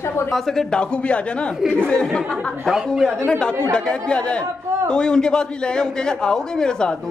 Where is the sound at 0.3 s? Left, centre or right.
Centre.